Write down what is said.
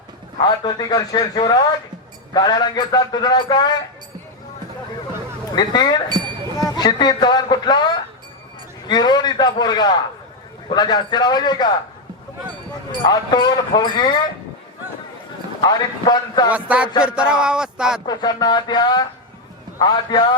हात होती कर शेर शिवराज. काळ्या रंगेचा. तुझं नाव काय? नितीन क्षितिज चव्हाण. कुठला? किरोलीचा पोरगा. तुला जास्ती लावायचे का? अतुल फौजी आणि पंच. वस्ताद फिरतो राव, वस्ताद. अंकुशांना आत या, आत या.